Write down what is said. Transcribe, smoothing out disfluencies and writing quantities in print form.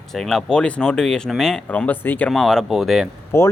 சரிங்களா? போலீஸ் நோட்டிஃபிகேஷனுமே ரொம்ப சீக்கிரமாக வரப்போகுது.